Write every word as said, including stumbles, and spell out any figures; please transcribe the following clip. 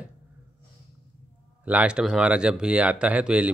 Last में हमारा जब भी आता है तो ये।